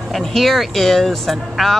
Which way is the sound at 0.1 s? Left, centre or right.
Centre.